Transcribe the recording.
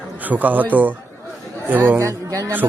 শোকাহত এবং।